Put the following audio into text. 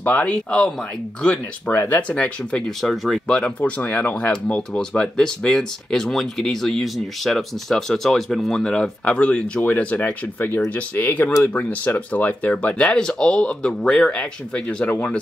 Body. Oh my goodness, Brad. That's an action figure surgery, but unfortunately I don't have multiples, but this Vince is one you could easily use in your setups and stuff, so it's always been one that I've really enjoyed as an action figure. It can really bring the setups to life there. But that is all of the rare action figures that I wanted to